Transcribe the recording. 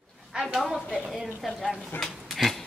I've almost been in sometimes.